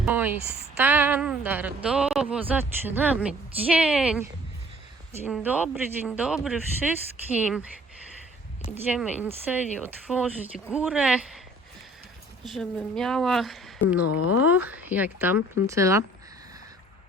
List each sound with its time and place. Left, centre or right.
0.0 s a man's voice: centre
0.4 s speech: right
0.8 s a man's voice: centre
8.7 s a man's voice: centre
12.5 s a man's voice: centre
14.1 s speech: left
14.4 s a man's voice: centre